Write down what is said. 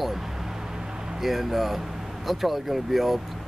And I'm probably going to be out.